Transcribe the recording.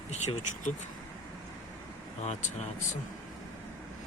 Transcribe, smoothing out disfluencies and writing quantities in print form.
2,5'luk rahatça aksın.